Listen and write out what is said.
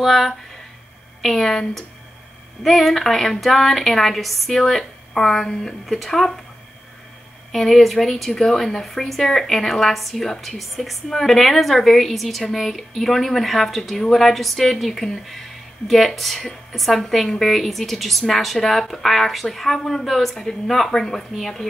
And then I am done, and I just seal it on the top, and it is ready to go in the freezer, and it lasts you up to 6 months. Bananas are very easy to make. You don't even have to do what I just did. You can get something very easy to just smash it up. I actually have one of those. I did not bring it with me up here.